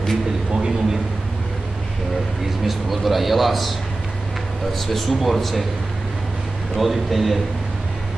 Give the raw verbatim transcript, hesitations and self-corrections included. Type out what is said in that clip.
Obitelji poginuli iz mjesnog odbora Jelas, sve suborce, roditelje.